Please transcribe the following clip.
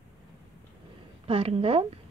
பாருங்கள்.